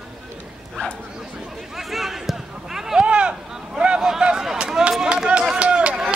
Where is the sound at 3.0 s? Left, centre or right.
Right.